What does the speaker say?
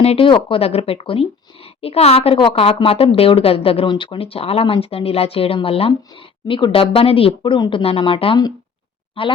అనేటివి ఒక్కో దగ్గర పెట్టుకొని ఇక ఆఖరికి ఒక ఆకు మాత్రం దేవుడి గది దగ్గర ఉంచుకోండి. చాలా మంచిదండి. ఇలా చేయడం వల్ల మీకు డబ్బు అనేది ఎప్పుడు ఉంటుందన్నమాట. అలా.